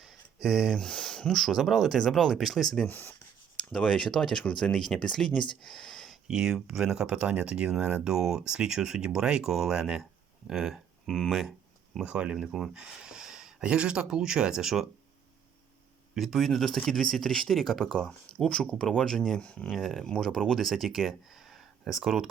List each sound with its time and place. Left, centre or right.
0.0 s a sound: centre
0.8 s speech: centre
2.8 s speech: left
3.6 s speech: centre
6.1 s speech: centre
12.0 s speech: centre
16.1 s speech: centre
19.7 s speech: centre